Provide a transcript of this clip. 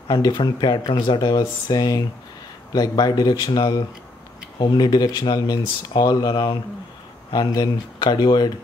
And different patterns that I was saying, like bidirectional, omnidirectional means all around, and then cardioid.